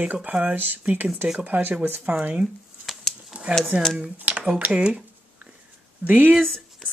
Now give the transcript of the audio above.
Decoupage, Beacon's Decoupage, it was fine, as in okay. These